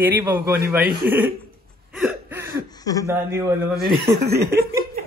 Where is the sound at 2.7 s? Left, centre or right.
Centre.